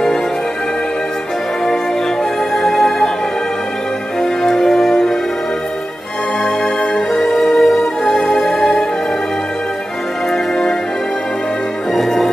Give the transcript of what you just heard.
(no speech)